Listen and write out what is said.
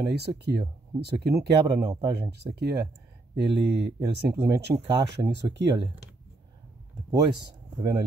É isso aqui, ó. Isso aqui não quebra não, tá, gente? Isso aqui é... Ele simplesmente encaixa nisso aqui, olha. Depois, tá vendo ali?